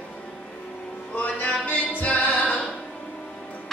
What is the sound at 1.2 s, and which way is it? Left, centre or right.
Music, left.